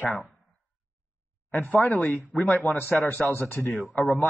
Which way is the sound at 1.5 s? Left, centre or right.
Left.